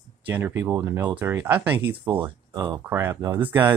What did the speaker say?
gender people in the military. I think he's full of crap, though. This guy.